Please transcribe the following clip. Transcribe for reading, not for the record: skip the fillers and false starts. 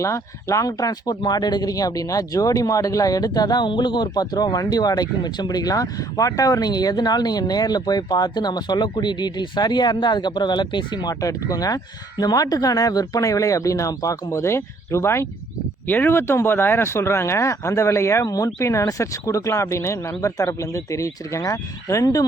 Long transport மாடு எடுக்கிறீங்க அப்படின்னா ஜோடி மாடுகளாக எடுத்தால் தான் உங்களுக்கும் ஒரு 10 ரூபா வண்டி வாடகைக்கு மிச்சம் பிடிக்கலாம். What ever நீங்கள் எதுனாலும் நீங்கள் நேரில் போய் பார்த்து நம்ம சொல்லக்கூடிய டீட்டெயில்ஸ் சரியாக இருந்தால் அதுக்கப்புறம் விலை பேசி மாட்டை எடுத்துக்கோங்க. இந்த மாட்டுக்கான விற்பனை விலை அப்படின்னு நாம் பார்க்கும்போது ரூபாய் 79,000 சொல்கிறாங்க. அந்த விலையை முன்பின் அனுசரித்து கொடுக்கலாம் அப்படின்னு நண்பர் தரப்புலேருந்து தெரிவிச்சிருக்காங்க. ரெண்டு.